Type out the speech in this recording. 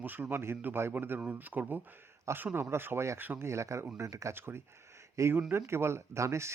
মুসলমান, হিন্দু ভাই বোনেদের অনুরোধ করব, আসুন আমরা সবাই একসঙ্গে এলাকার উন্নয়নের কাজ করি। এই উন্নয়ন কেবল ধানের।